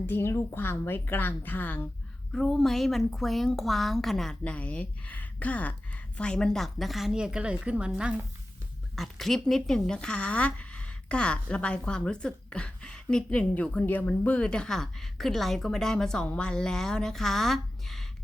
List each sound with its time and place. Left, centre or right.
0.0 s a woman's voice: left
2.3 s a woman's voice: centre
4.5 s a woman's voice: centre
9.0 s speech: centre